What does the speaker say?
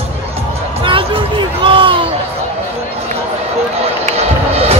¡Es un hijo!